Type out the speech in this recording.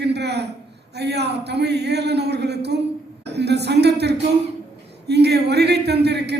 ஐயா தமிழ் ஏலன் அவர்களுக்கும் இந்த சங்கத்திற்கும் இங்கே வருகை தந்திருக்கின்ற.